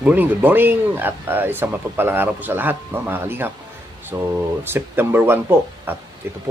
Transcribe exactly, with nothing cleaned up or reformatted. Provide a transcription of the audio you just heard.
Morning, good morning at uh, isang mapagpalang araw po sa lahat, no, mga kalingap. So, September one po at ito po.